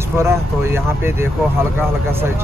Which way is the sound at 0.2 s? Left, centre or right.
Centre.